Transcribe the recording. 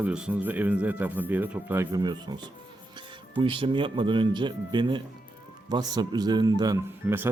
Alıyorsunuz ve evinizin etrafında bir yere toprağa gömüyorsunuz. Bu işlemi yapmadan önce beni WhatsApp üzerinden mesaj